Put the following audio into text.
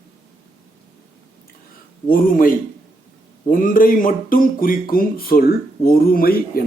ஒருமை. ஒன்றை மட்டும் குறிக்கும் சொல் ஒருமை.